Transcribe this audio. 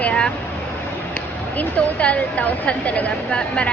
Kaya, in total, 1,000 talaga.